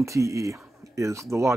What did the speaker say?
NTE is the